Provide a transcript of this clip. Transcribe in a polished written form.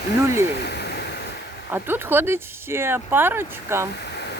Люлей. А тут ходить ще парочка.